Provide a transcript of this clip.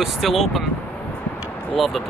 It's still open. Love the